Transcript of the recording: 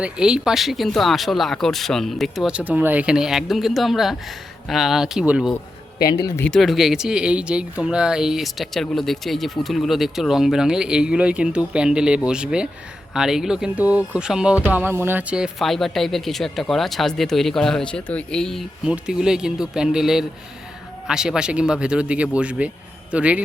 এই পাশে কিন্তু আসল আকর্ষণ দেখতে পাচ্ছ তোমরা, এখানে একদম কিন্তু আমরা কি বলবো প্যান্ডেলের ভিতরে ঢুকে গেছি। এই যেই তোমরা এই স্ট্রাকচারগুলো দেখছো, এই যে পুতুলগুলো দেখছো রং বেরঙের, এইগুলোই কিন্তু প্যান্ডেলে বসবে। আর এইগুলো কিন্তু খুব সম্ভবত আমার মনে হচ্ছে ফাইবার টাইপের কিছু একটা করা, ছাঁচ দিয়ে তৈরি করা হয়েছে। তো এই মূর্তিগুলোই কিন্তু প্যান্ডেলের আশেপাশে কিংবা ভেতরের দিকে বসবে। তো রেডি।